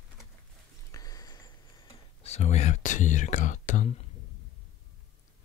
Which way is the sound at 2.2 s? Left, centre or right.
Left.